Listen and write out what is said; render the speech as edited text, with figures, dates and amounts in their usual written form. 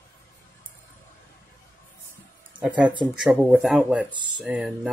I've had some trouble with outlets, and